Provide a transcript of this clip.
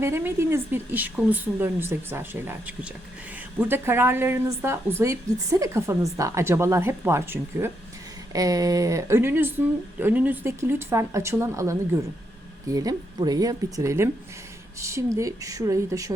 Veremediğiniz bir iş konusunda önünüze güzel şeyler çıkacak. Burada kararlarınızda uzayıp gitse de kafanızda acabalar hep var çünkü. Önünüzdeki lütfen açılan alanı görün diyelim. Burayı bitirelim. Şimdi şurayı da şöyle.